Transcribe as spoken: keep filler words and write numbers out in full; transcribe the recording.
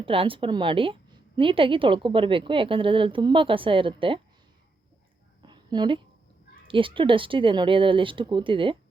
Transfer ಮಾಡಿ ನೀಟಾಗಿ ತೊಳ್ಕೊಬರಬೇಕು, ಯಾಕಂದರೆ ಅದರಲ್ಲಿ ತುಂಬ ಕಸ ಇರುತ್ತೆ. ನೋಡಿ ಎಷ್ಟು ಡಸ್ಟ್ ಇದೆ ನೋಡಿ, ಅದರಲ್ಲಿ ಎಷ್ಟು ಕೂತಿದೆ.